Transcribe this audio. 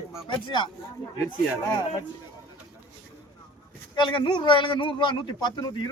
மெர்சியா. மெர்சியா? கேளுங்க, 100 ரூபா கேளுங்க, 100 ரூபா, 110, 120.